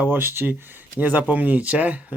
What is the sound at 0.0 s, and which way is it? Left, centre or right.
Speech, right.